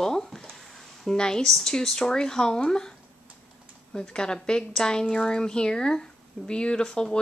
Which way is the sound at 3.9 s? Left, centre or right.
Centre.